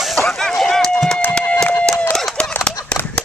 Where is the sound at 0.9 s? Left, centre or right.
Centre.